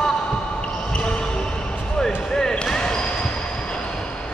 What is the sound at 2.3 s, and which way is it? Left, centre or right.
Basketball bounce, centre.